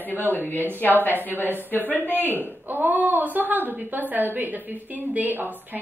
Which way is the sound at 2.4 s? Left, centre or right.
Right.